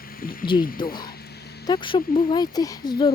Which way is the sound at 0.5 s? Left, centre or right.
Left.